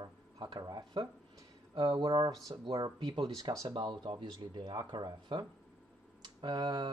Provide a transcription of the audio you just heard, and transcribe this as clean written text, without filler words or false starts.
HackRF, where people discuss about obviously the HackRF.